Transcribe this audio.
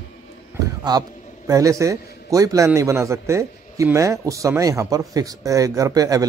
आप पहले से कोई प्लान नहीं बना सकते कि मैं उस समय यहाँ पर फिक्स घर पे।